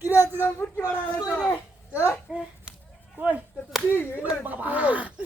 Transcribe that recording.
কিরে তুই ফুটকি বাড়া কই রে? কই? তো দি বাবা।